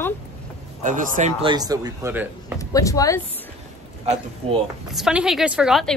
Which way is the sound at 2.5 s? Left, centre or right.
Centre.